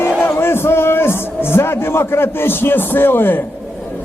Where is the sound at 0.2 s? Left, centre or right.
Left.